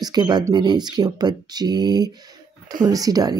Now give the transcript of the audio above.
उसके बाद मैंने इसके ऊपर जी थोड़ी सी डाली।